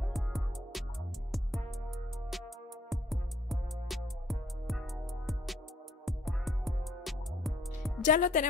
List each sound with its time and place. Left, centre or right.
0.0 s music: centre
8.0 s speech: centre